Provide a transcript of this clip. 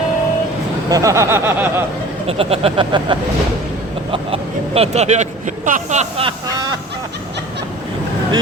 A ta jak.